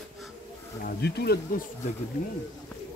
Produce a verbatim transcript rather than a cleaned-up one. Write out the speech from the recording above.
Rien du tout là-dedans, c'est de la gueule du monde.